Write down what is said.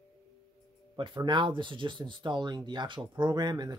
But for now, this is just installing the actual program and the